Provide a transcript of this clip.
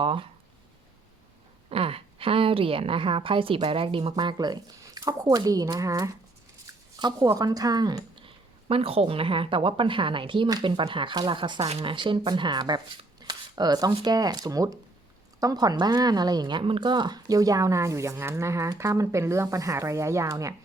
อ่ะ5เหรียญนะคะไพ่สี่ใบแรกดีมากๆเลย ครอบครัวดีนะคะ ครอบครัวค่อนข้าง มั่นคงนะคะ แต่ว่าปัญหาไหนที่มันเป็นปัญหาคาราคาซังนะ เช่นปัญหาแบบต้องแก้สมมุติ ต้องผ่อนบ้านอะไรอย่างเงี้ย มันก็ยาวๆนานอยู่อย่างนั้นนะคะ ถ้ามันเป็นเรื่องปัญหาระยะยาวเนี่ย